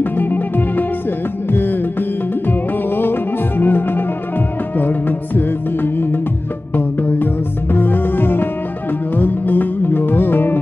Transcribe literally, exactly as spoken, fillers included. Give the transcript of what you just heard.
Sen ne diyorsun? Tanrım seni bana yazmış, inanmıyorsun.